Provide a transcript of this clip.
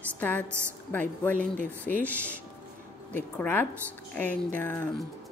Start by boiling the fish, the crabs, and.